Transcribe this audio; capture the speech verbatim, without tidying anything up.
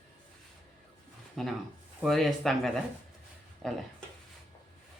మనం కూర వేస్తాం కదా, అలా.